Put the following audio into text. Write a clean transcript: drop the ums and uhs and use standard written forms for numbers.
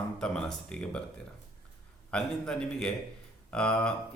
ಮನಸ್ಥಿತಿಗೆ ಬರ್ತೀರ. ಅಲ್ಲಿಂದ ನಿಮಗೆ.